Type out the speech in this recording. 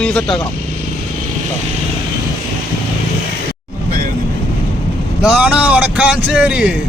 നീ സെറ്റാക്കണം. ഇതാണ് വടക്കാഞ്ചേരി.